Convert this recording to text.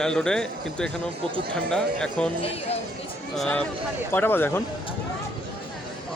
রোডে, কিন্তু এখানেও প্রচুর ঠান্ডা। এখন কয়টা বাজে এখন?